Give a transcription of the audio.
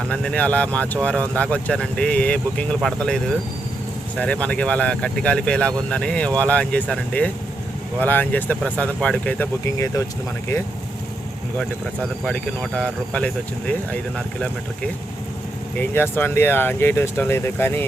అన్నందిని అలా మాచవరం దాకా వచ్చానండి. ఏ బుకింగ్లు పడతలేదు. సరే మనకి వాళ్ళ కట్టి కాలిపోయేలాగా ఉందని ఓలా ఆన్ చేశానండి. ఓలా ఆన్ చేస్తే ప్రసాదంపాడుకి అయితే బుకింగ్ అయితే వచ్చింది మనకి. ఇంకోటి ప్రసాదంపాడికి 106 రూపాయలు అయితే వచ్చింది 5.5 కిలోమీటర్కి. ఏం చేస్తామండి, ఆన్ చేయటం ఇష్టం లేదు కానీ.